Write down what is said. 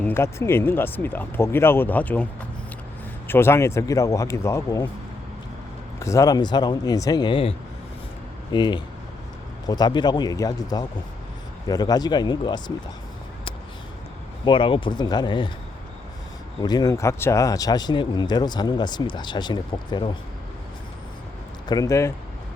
같은 게 있는 것 같습니다. 복이라고도 하죠. 조상의 덕이라고 하기도 하고, 그 사람이 살아온 인생의 이 보답이라고 얘기하기도 하고, 여러 가지가 있는 것 같습니다. 뭐라고 부르든 간에 우리는 각자 자신의 운대로 사는 것 같습니다. 자신의 복대로. 그런데